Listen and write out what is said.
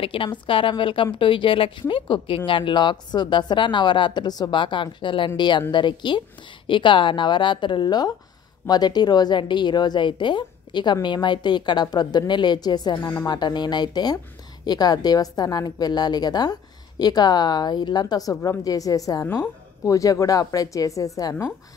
అందరికీ నమస్కారం. Welcome to Vijayalakshmi cooking and vlogs. Dasara నవరాత్రులు శుభాకాంక్షలు అండి అందరికీ. ఇక నవరాత్రుల్లో మొదటి రోజు అండి ఈరోజు అయితే. ఇక మేమైతే ఇక్కడ ప్రొద్దున్నే లేచేసాను అనమాట. నేనైతే ఇక దేవస్థానానికి వెళ్ళాలి కదా. ఇక ఇల్లంతా శుభ్రం చేసేసాను, పూజ కూడా అప్పుడే చేసేసాను.